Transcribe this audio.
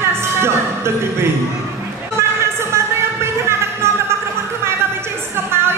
ចប់ទឹកទី2 បាន50ម៉ឺនរៀលពីឋានៈដឹកនាំរបស់ក្រុមហ៊ុនខ្មែរបាប៊ីជីកុំឲ្យ។